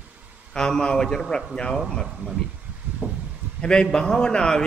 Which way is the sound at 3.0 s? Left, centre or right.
Right.